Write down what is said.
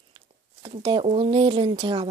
근데 오늘은 제가